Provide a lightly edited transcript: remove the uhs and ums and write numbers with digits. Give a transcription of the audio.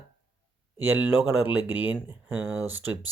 Yellow കളറിൽ green strips.